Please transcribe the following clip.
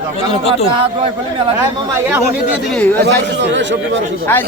কত? মামা, এখনই দিয়ে দিবি।